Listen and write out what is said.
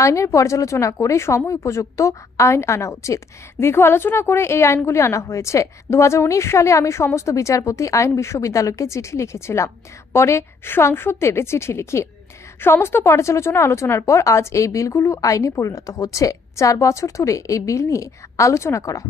আইনের পর্যালোচনা করে সময় উপযুক্ত আইন আনা উচিত। দীর্ঘ আলোচনা করে এই আইনগুলি আনা হয়েছে। 2019 সালে আমি সমস্ত বিচারপতি আইন বিশ্ববিদ্যালয়কে চিঠি লিখেছিলাম, পরে সংসদের চিঠি লিখি। সমস্ত পর্যালোচনা আলোচনার পর আজ এই বিলগুলো আইনে পরিণত হচ্ছে। 4 বছর ধরে এই বিল নিয়ে আলোচনা করা।